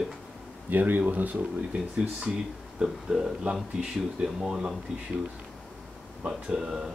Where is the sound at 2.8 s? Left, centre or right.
Centre.